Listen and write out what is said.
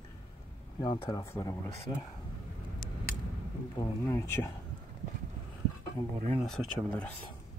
Yan tarafları burası. Borunun içi. Bu boruyu nasıl açabiliriz?